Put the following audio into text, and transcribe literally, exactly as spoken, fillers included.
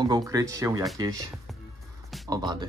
Mogą kryć się jakieś owady.